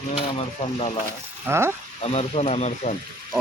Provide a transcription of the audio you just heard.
अमरसन डाला है। हाँ? अमरसन, अमरसन।